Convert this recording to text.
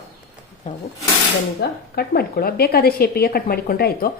ನಾವು ಇದನ್ನೀಗ ಕಟ್ ಮಾಡಿಕೊಳ್ಳುವ. ಬೇಕಾದ ಶೇಪಿಗೆ ಕಟ್ ಮಾಡಿಕೊಂಡ್ರೆ ಆಯಿತು.